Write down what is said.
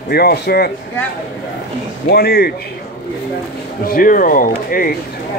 We all set? Yep. One each. 0, 8.